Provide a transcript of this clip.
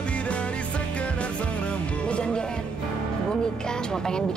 Lu jangan GR. Gue nikah cuma pengen bikin.